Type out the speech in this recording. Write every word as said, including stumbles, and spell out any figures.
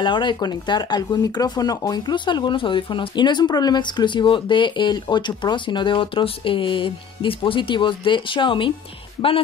A la hora de conectar algún micrófono o incluso algunos audífonos. Y no es un problema exclusivo del ocho Pro, sino de otros eh, dispositivos de Xiaomi. Van a